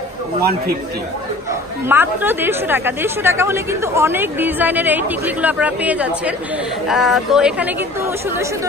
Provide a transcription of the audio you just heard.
150। মাত্র 150 টাকা। 150 টাকা হলে কিন্তু অনেক ডিজাইনের এই টিকলিগুলো আপনারা পেয়ে যাচ্ছেন। তো এখানে কিন্তু সুন্দর সুন্দর।